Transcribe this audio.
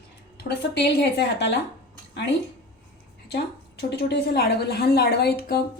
थोडंसं तेल घ्यायचं आहे हाताला आणि ह्याच्या छोटे छोटे असे लाडवं, लहान लाडवा इतकं.